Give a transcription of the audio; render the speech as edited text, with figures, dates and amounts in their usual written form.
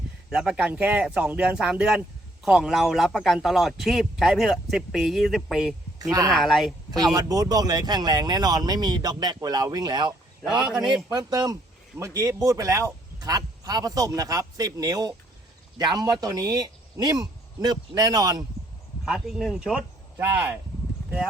รับประกันแค่ 2 เดือน 3 เดือนของเรารับประกันตลอดชีพใช้เพื่อ10 ปี 20 ปี มีปัญหาอะไรฟรี ขาวัดบูธบอกเลยแข็งแรงแน่นอนไม่มีดอกแดกเวลาวิ่งแล้ว แล้วคันนี้เพิ่มเติมเมื่อกี้บูทไปแล้ว คัดผ้าผสมนะครับ 10 นิ้ว ย้ำว่าตัวนี้นิ่มหนึบแน่นอน คัดอีกหนึ่งชุด ใช่ แล้ว